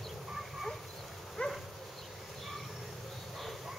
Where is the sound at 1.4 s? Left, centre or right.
Left.